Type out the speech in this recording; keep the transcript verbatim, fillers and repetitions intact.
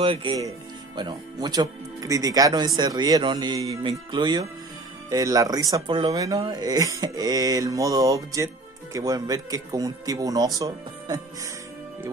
Que, bueno, muchos criticaron y se rieron, y me incluyo, en las risas por lo menos, eh, el modo Object, que pueden ver que es como un tipo un oso. Y